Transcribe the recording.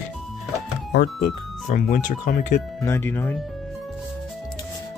Art book from Winter Comiket 99.